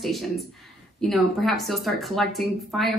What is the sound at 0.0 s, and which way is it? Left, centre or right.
Speech, centre.